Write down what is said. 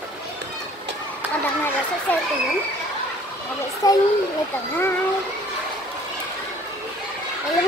Còn đằng này là xe xe tuyến, nhà vệ sinh lên tầng 2. Đây.